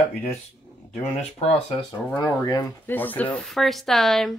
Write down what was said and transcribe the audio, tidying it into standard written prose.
Yep, you just doing this process over and over again. This is the first time.